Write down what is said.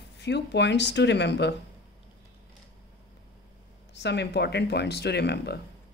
Few points to remember. Some important points to remember.